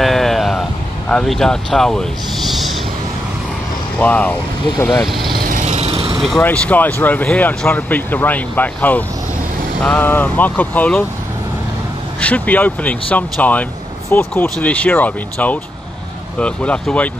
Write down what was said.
Yeah, Avida Towers. Wow, look at them. The grey skies are over here. I'm trying to beat the rain back home. Marco Polo should be opening sometime, fourth quarter this year, I've been told, but we'll have to wait and